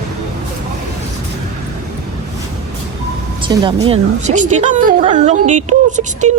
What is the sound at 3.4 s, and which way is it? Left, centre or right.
A woman's voice, centre.